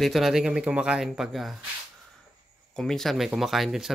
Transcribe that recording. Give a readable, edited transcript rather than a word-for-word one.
Dito na din kami kumakain pag kung minsan may kumakain din sa